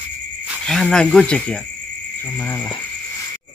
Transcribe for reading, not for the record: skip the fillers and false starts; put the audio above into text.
Kayak anak Gojek ya. Cuma lah.